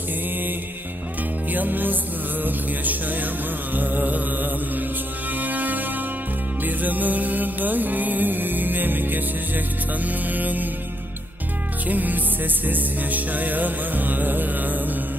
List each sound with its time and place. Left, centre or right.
1.5 s music: right
11.9 s music: right